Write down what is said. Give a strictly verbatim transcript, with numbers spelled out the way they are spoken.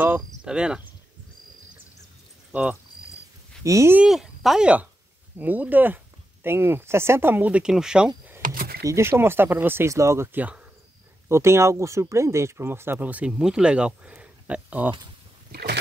Tá vendo? Ó. E tá aí, ó. Muda, tem sessenta mudas aqui no chão. E deixa eu mostrar pra vocês logo aqui, ó. Eu tenho algo surpreendente pra mostrar pra vocês, muito legal. Ó.